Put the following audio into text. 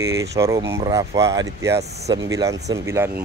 showroom Rafa Aditya 99.